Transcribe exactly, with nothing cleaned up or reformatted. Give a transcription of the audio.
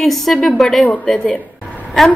इससे भी बड़े होते थे।